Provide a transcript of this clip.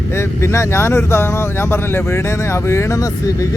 പിന്നെ ഞാനൊരു തവണ ഞാൻ പറഞ്ഞില്ലേ വീണേന്ന്, ആ വീണെന്ന്.